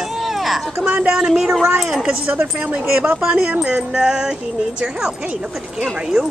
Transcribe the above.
Yeah. So come on down and meet Orion, because his other family gave up on him, and he needs your help. Hey, look at the camera, you.